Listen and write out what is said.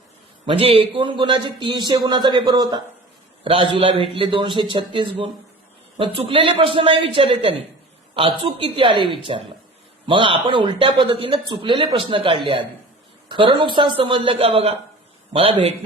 म्हणजे एकूण गुणाचे 300 गुणाचा पेपर होता. राजूला भेटले 236 गुण. मग चुकलेले प्रश्न नाही विचारले त्याने, अचूक किती आले विचारलं. मग आपण उलट्या पद्धतीने चुकलेले प्रश्न काढले आधी. खरं नुकसान समजलं का बघा. मला भेट.